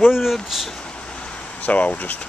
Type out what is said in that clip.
Words. So I'll just